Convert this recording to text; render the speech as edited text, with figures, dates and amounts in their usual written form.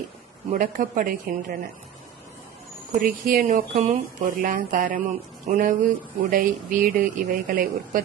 முடக்கப்படுகின்றன. குறுகிய நோக்கமும் பொருளாதாரமும். உணவு, உடை, வீடு இவைகளை உற்பத்தி.